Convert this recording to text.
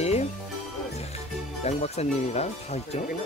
양 박사님이랑 다 있죠.